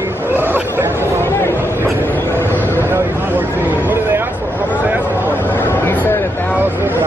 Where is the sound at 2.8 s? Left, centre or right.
Right.